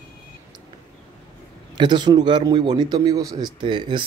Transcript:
Este es un lugar muy bonito, amigos. Este es